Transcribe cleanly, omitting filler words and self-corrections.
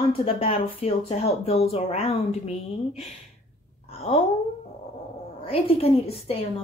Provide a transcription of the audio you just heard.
Onto the battlefield to help those around me. Oh, I think I need to stay on the